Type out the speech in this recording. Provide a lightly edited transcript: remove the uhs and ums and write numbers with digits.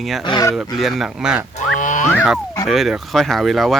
เงี้ยเออแบบเรียนหนักมาก นะครับเออเดี๋ยวค่อยหาเวลาว่าง